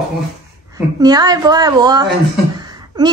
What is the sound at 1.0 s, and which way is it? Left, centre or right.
Speech, centre.